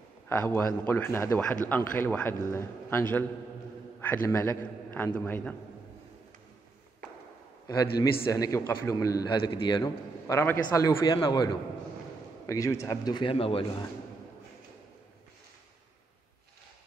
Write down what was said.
ها هو نقولوا حنا هذا واحد ال ángel، واحد ال angel، واحد الملك عندهم هيدا. هاد المسه هنا كيوقف لهم هذاك ديالهم، راه ما كيصليو فيها ما والو، ما كيجيو يتعبدوا فيها ما والو. ها.